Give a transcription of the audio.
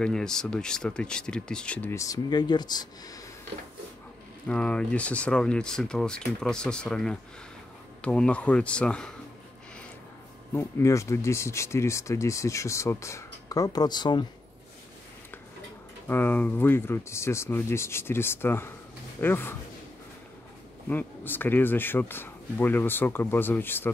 Гоняется до частоты 4200 МГц. Если сравнивать с интеловскими процессорами, то он находится, ну, между 10400 и 10600К процом. Выигрывает, естественно, 10400F, ну, скорее за счет более высокой базовой частоты.